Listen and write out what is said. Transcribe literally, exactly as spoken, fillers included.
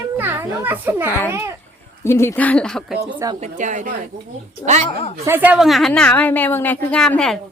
หนาลูกวาสนา ยินดีต้อนรับกับจุซอบกระจอยด้วย เอ้ยใช่ใช่เบิ่งหาหันหน้ามาให้แม่เบิ่งแน่คืองามแท้